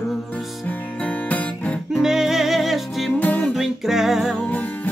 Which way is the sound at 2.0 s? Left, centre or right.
Centre.